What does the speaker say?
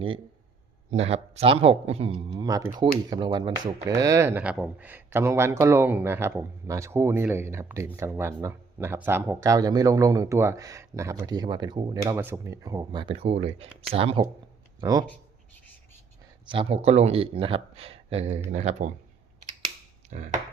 นี้ นะครับ36อื้อหือมาเป็นคู่อีกกำลังวันวันศุกร์เด้อนะครับผมกำลังวันก็ลงนะครับผมมาคู่นี้เลยนะครับเด่นกำลังวันเนาะนะครับ369ยังไม่ลงลงหนึ่งตัวนะครับบางทีเข้ามาเป็นคู่ในรอบวันศุกร์นี้โอ้โหมาเป็นคู่เลย36เนาะ36ก็ลงอีกนะครับเออนะครับผม